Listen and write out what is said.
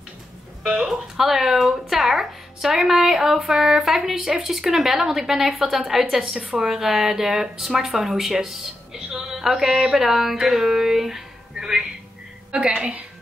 Hallo? Hallo, Taar. Zou je mij over 5 minuutjes eventjes kunnen bellen? Want ik ben even wat aan het uittesten voor de smartphone hoesjes. Is goed. Oké, bedankt. Doei doei. Doei. Oké.